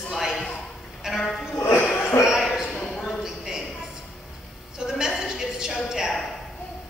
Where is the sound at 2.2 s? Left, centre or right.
Centre.